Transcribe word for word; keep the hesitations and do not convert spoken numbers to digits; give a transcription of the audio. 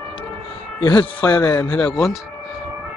Ihr hört Feuerwehr im Hintergrund.